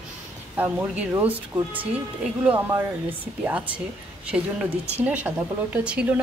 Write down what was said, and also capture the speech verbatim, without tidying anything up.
মুরগির রোস্ট করছি। এগুলো আমার রেসিপি আছে, সেই জন্য দিচ্ছি না। সাদা পোলাওটা ছিল না।